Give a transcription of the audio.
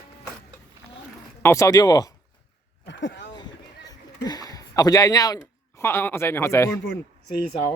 เอาเสาเดียวบ่ เอาคุณยายเงา เอาใส่นี่ เอาใส่ พุ่น พุ่น สี่เสา